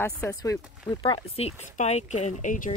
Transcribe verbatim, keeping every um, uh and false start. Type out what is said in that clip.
Process. We, we brought Zeke's bike and Adrian.